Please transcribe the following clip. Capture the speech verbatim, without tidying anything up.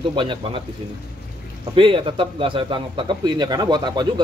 Itu banyak banget di sini. Tapi ya tetap nggak saya tangkap tangkepin ya, karena buat apa juga.